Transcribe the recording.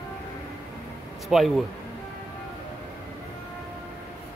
2 Uhr.